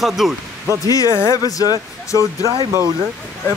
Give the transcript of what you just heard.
Gaan doen. Want hier hebben ze zo'n draaimolen. En